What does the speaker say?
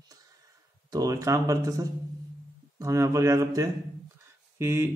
तो एक काम करते हैं सर, हम यहाँ पर क्या करते हैं कि